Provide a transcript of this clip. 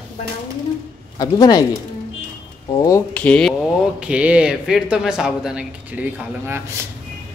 बनाऊंगी ना। अभी बनाएगी? ओके ओके, फिर तो मैं साबूदाना की खिचड़ी भी खा लूँगा।